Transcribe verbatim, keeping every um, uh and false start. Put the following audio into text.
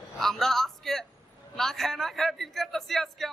আমরা আজকে না খায় না খায় দিন কাটতেছি আজকে।